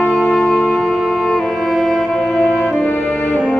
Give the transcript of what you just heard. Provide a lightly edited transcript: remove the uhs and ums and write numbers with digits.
(no speech)